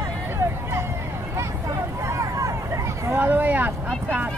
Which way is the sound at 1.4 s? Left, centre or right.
Right.